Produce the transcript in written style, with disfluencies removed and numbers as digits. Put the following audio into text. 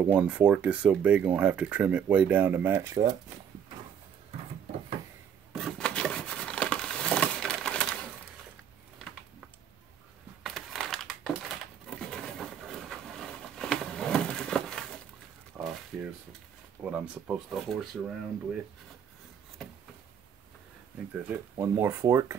The one fork is so big, I'm gonna have to trim it way down to match that. Here's what I'm supposed to horse around with. I think that's it. One more fork.